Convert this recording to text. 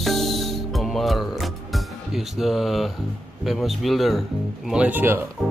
Omar is the famous builder in Malaysia.